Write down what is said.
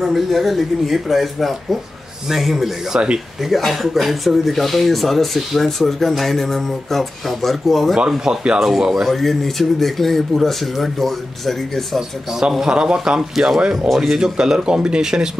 में मिल जाएगा, लेकिन ये प्राइस में आपको नहीं मिलेगा। सही। ठीक है, आपको करीब से भी दिखाता हूँ। ये सारा सीक्वेंस वर्क का 9 mm का वर्क हुआ हुआ है, वर्क बहुत प्यारा हुआ हुआ है। और ये नीचे भी देख लें, ये पूरा सिल्वर जरी के हिसाब से काम सब भरा हुआ काम किया हुआ है। और ये जो कलर कॉम्बिनेशन इसमें।